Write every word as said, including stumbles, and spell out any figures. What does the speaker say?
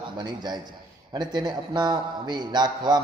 બની જાય છે અને તેને અપનાવી રાખવા.